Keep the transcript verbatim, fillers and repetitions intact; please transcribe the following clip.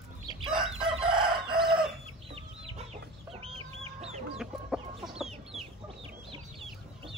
(no speech)